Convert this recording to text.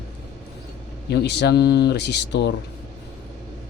Yung isang resistor.